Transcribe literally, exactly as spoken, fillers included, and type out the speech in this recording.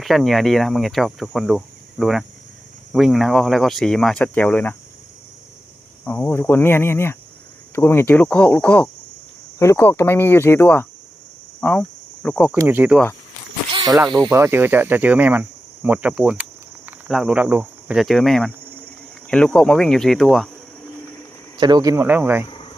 ชั่นเหยื่อดีนะมึงอย่าชอบทุกคนดูดูนะ วิ่งนะก็แล้วก็สีมาชัดแจ๋วเลยนะ โอ้ทุกคนเนี่ยเนี่ยเนี่ย ทุกคนมึงอย่าเจอลูกคอกลูกคอก เฮ้ยลูกคอกทำไมมีอยู่สี่ตัว เอ้าลูกคอกขึ้นอยู่สี่ตัว เราลากดูเผื่อว่าเจอจะจะเจอแม่มัน หมดตะปูน ลากดูลากดูเผื่อจะเจอแม่มัน เห็นลูกคอกมาวิ่งอยู่สี่ตัว จะดูกินหมดแล้วไง